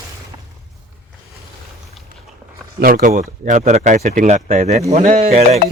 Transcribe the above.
ನೋಡ್ಕೋಬಹುದು ಯಾವ ತರ ಕಾಯಿ ಸೆಟ್ಟಿಂಗ್ ಆಗ್ತಾ ಇದೆ. ಕೆಳಗೆ.